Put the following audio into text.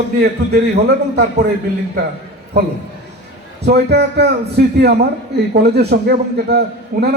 নিয়ে একটু দেরি হলো এবং তারপরে এই বিল্ডিংটা হলো। সো এটা একটা স্মৃতি আমার এই কলেজের সঙ্গে, এবং যেটা ওনারা।